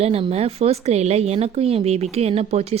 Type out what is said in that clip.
நம்ம ஃபர்ஸ்ட் கிரையில் எனக்கும் என் பேபிக்கும் என்ன பர்ச்சேஸ்.